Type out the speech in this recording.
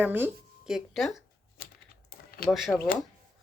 আমি কেকটা বসাবো।